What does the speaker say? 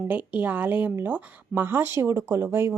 ఉండే ఈ ఆలయంలో మహాశివుడు కొలువై.